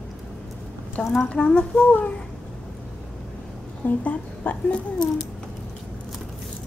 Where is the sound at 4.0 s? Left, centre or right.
Left.